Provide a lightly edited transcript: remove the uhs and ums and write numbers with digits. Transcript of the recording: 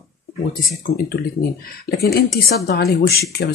وتسعدكم انتوا الاتنين. لكن انت صد عليه وشك.